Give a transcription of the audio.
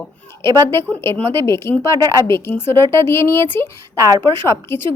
এবার দেখুন এর মধ্যে বেকিং পাউডার আর বেকিং সোডাটা দিয়ে নিয়েছি। তারপর সব কিছু।